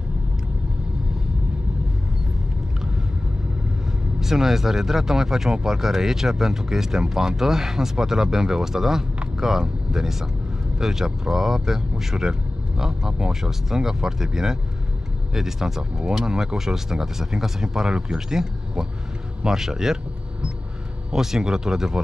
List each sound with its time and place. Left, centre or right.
4.2 s speech: centre
21.1 s speech: centre